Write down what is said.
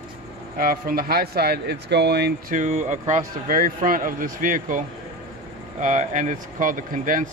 From the high side, it's going to across the very front of this vehicle, and it's called the condenser.